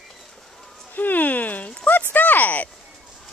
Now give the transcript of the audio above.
What's that?